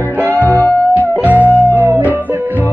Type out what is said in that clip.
Oh, it's a